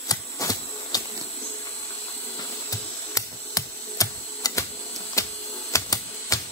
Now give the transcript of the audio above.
(no speech)